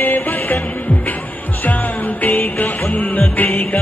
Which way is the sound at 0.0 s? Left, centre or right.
Left.